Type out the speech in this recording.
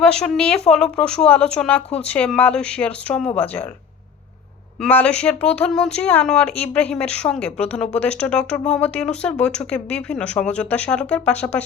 অভিবাসন নিয়ে ফলপ্রসূ আলোচনা, খুলছে মালয়েশিয়ার শ্রমবাজার। মালয়েশিয়ার প্রধানমন্ত্রী আনোয়ার ইব্রাহিমের সঙ্গে প্রধান উপদেষ্টা ডক্টর মোহাম্মদ ইউনূসের বৈঠকে বিভিন্ন সমঝোতা স্মারকের পাশাপাশি।